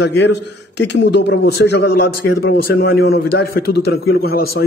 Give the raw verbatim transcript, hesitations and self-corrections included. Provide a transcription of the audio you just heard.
Zagueiros. O que que mudou para você? Jogar do lado esquerdo para você não é nenhuma novidade? Foi tudo tranquilo com relação a